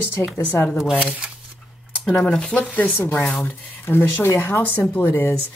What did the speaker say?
Just take this out of the way, and I'm going to flip this around, and I'm going to show you how simple it is.